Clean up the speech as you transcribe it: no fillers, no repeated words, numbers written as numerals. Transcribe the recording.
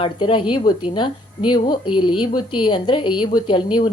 ಮಾಡ್ತೀರಾ, ವಿಭೂತಿನ ನೀವು ಇಲ್ಲಿ ವಿಭೂತಿ ಅಂದರೆ ವಿಭೂತಿಯಲ್ಲಿ ನೀವು.